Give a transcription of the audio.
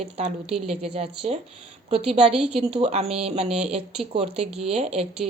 তালুতেই লেগে যাচ্ছে। প্রতিবারই কিন্তু আমি মানে একটি করতে গিয়ে একটি।